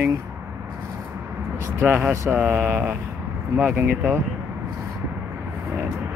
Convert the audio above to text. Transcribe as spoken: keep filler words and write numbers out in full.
Estraha sa umagang ito. Ayan.